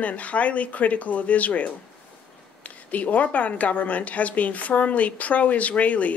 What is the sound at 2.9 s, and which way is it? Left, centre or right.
Speech, left.